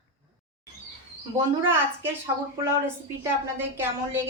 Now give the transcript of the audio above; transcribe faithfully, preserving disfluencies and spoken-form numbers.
বন্ধুরা, আজকের সাবুর পোলাও রেসিপিটা আপনাদের কেমন লেগে